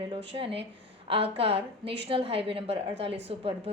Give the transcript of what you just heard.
છે અને આ car national highway number 48 ઉપર.